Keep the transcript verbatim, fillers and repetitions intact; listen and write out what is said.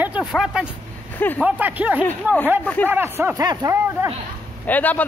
Gente falta, falta aqui a gente morrer do coração, Zé doido. É, dá pra